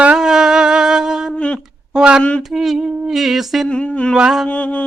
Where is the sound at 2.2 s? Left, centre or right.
Left.